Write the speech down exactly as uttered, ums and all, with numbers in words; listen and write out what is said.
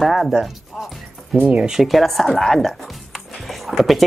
Nada. Hum, eu achei que era salada. Eu pensei